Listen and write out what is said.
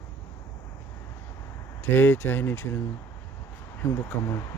대자연이 주는 행복감을.